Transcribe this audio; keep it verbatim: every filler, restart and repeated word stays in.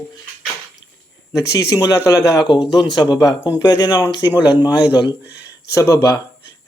Nagsisimula talaga ako doon sa baba. Kung pwede namang simulan, mga idol, sa baba.